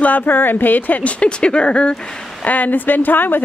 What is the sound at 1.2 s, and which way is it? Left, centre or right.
Speech, left.